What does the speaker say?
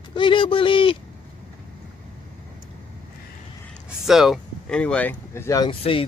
What you doing, bully? So, anyway, as y'all can see,